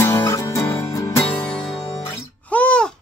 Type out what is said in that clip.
Huh.